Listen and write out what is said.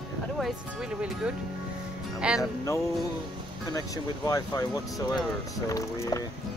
Otherwise, it's really, really good. And we have no connection with Wi-Fi whatsoever, so we.